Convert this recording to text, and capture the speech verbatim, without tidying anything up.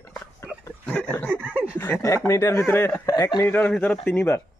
এক মিনিটৰ ভিতৰে এক মিনিটৰ ভিতৰত তিনিবাৰ।